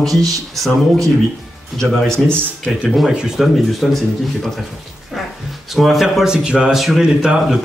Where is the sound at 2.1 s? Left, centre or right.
Right.